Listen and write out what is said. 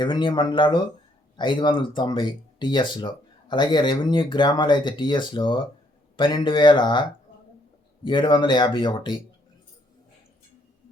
Revenue మండలాలు 590 టీఎస్లో. అలాగే revenue గ్రామాలు అయితే టీఎస్లో 12,751.